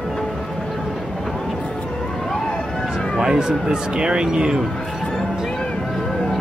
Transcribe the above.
Why isn't this scaring you?